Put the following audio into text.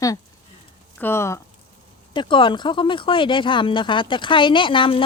ก็แต่ก่อนเขาก็ไม่ค่อยได้ทำนะคะ แต่ใครแนะนำ